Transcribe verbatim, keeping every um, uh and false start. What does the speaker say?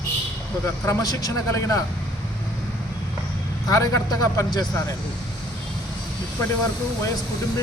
ఒక క్రమశిక్షణ కలిగిన కార్యకర్తగా పనిచేస్తాను నేను. ఇప్పటి వరకు వైఎస్ కుటుంబ.